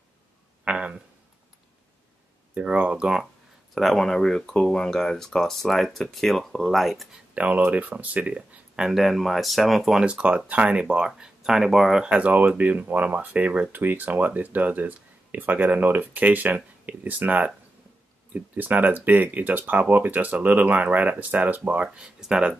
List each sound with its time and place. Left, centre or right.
0.7 s a sound: centre
2.5 s speech: right
3.7 s speech: centre
7.3 s speech: right
8.8 s speech: centre
10.0 s speech: centre
12.0 s speech: centre
21.8 s speech: centre